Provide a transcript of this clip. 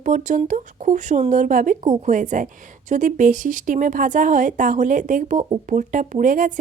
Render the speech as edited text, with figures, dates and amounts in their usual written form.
পর্যন্ত খুব সুন্দরভাবে কুক হয়ে যায়। যদি বেশি স্টিমে ভাজা হয় তাহলে দেখব উপরটা পুড়ে গেছে।